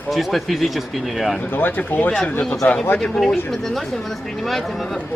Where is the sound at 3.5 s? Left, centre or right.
Centre.